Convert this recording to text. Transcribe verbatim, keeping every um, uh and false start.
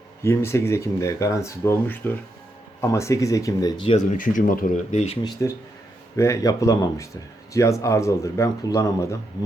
yirmi sekiz Ekim'de garantisi dolmuştur. Ama sekiz Ekim'de cihazın üçüncü motoru değişmiştir ve yapılamamıştır. Cihaz arızalıdır. Ben kullanamadım.